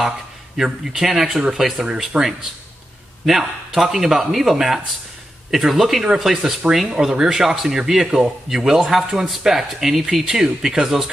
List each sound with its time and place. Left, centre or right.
0.6 s speech: centre
2.1 s speech: right
3.3 s speech: centre